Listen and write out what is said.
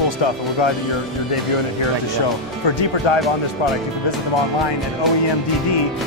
Cool stuff, and we're glad that you're debuting it here at the show. For a deeper dive on this product, you can visit them online at OEMDD.